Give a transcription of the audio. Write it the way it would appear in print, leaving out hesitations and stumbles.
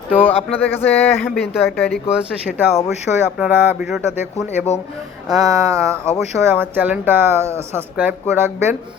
তো আপনাদের কাছে বিনীত একটা রিকোয়েস্ট, সেটা অবশ্যই আপনারা ভিডিওটা দেখুন এবং অবশ্যই আমার চ্যানেলটা সাবস্ক্রাইব করে রাখবেন।